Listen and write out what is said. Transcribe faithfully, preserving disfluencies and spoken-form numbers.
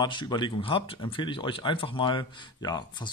Überlegungen habt, empfehle ich euch einfach mal, ja, versucht